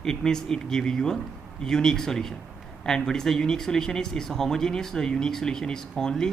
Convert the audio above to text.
It means it give you a unique solution. And what is the unique solution is? It's homogeneous. The unique solution is only